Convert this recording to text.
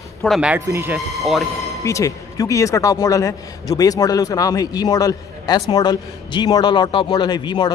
थोड़ा matte finish है। और पीछे क्योंकि ये इसका टॉप मॉडल है, जो बेस मॉडल है उसका नाम है E model, S model, G model और टॉप मॉडल है we model.